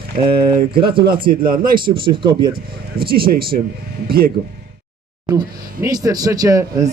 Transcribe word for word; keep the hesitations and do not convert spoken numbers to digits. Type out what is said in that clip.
E, gratulacje dla najszybszych kobiet w dzisiejszym biegu. Miejsce trzecie.